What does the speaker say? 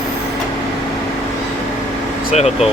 Все готово.